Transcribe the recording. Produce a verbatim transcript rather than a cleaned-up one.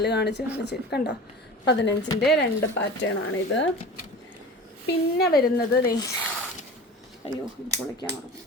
കാണിച്ച് കാണിച്ച് കണ്ടോ, പതിനഞ്ചിന്റെ രണ്ട് പാറ്റേൺ ആണിത്. പിന്നെ വരുന്നത് ദേ, അയ്യോ, ഇത് പൊളിക്കാൻ മറന്നു.